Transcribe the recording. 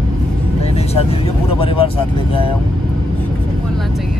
नई नई शादी हुई है, पूरा परिवार साथ लेके आया हूँ। बोलना चाहिए।